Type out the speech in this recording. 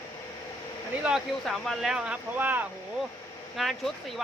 อันนี้รอคิว 3 วันแล้วนะครับ เพราะว่าโหงานชุด 4 วัน